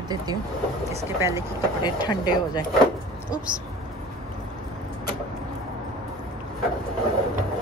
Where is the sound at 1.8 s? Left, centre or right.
Centre.